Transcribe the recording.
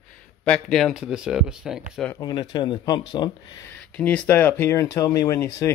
back down to the service tank. So I'm going to turn the pumps on. Can you stay up here and tell me when you see